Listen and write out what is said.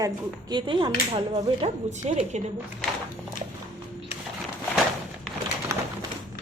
ব্যাগকেতেই আমি ভালোভাবে এটা গুছিয়ে রেখে দেবো।